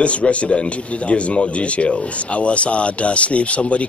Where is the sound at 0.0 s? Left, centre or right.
Left.